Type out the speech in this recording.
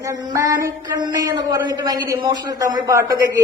കണ്ണേ എന്നൊക്കെ പറഞ്ഞിട്ട് ഭയങ്കര ഇമോഷണൽ തമിഴ് പാട്ടൊക്കെ.